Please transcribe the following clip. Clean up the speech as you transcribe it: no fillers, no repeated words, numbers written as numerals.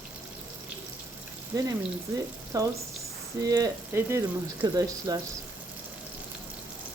Denemenizi tavsiye ederim arkadaşlar.